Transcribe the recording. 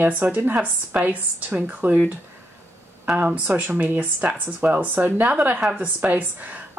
So I didn't have space to include social media stats as well. So now that I have the space,